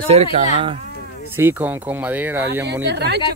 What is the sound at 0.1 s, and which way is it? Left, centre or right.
Speech, right.